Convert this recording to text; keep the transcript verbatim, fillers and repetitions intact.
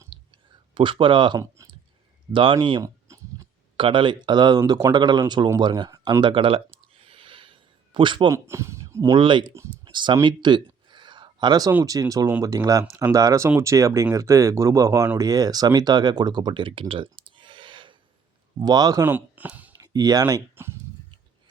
புஷ்பராகம், தானியம், கடலை, அதாவது வந்து கொண்டக்கடலைன்னு சொல்லுவோம் பாருங்கள், அந்த கடலை, புஷ்பம், முல்லை, சமித்து, அரசங்குச்சின்னு சொல்லுவோம் பார்த்தீங்களா, அந்த அரசங்குச்சி அப்படிங்கிறது குரு பகவானுடைய சமித்தாக கொடுக்கப்பட்டிருக்கின்றது. வாகனம் யானை.